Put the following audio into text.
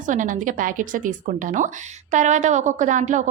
So నేను అందుకే ప్యాకెట్సే తీసుకుంటాను. తర్వాత ఒక్కొక్క దాంట్లో.